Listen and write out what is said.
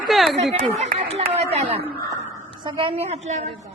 अगदी खूप. हात लावा त्याला, सगळ्यांनी हात लावा.